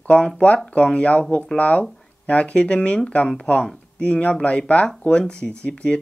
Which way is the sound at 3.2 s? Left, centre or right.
Centre.